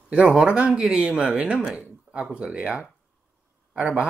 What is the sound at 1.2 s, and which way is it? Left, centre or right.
Speech, right.